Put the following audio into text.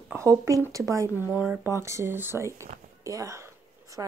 Hoping to buy more boxes, like, yeah.